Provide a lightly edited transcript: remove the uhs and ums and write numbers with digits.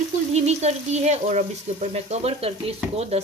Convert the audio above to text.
बिल्कुल धीमी कर दी है और अब इसके ऊपर मैं कवर करके इसको 10